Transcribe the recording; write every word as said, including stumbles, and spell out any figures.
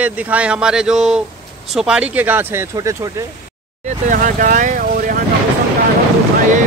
दिखाएं हमारे जो सुपारी के गाछ हैं छोटे छोटे, तो यहाँ गाय और यहाँ का मौसम का आनंद उठाइए।